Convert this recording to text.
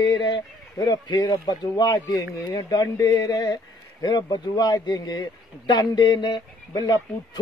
रे, फिर बजवा देंगे डंडे रे, फिर बजवा देंगे डंडे ने। बोला पूछो।